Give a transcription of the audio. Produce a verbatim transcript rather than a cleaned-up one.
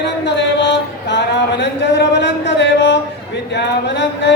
देव ताराबलं चंद्रबलं देव विद्याबलं.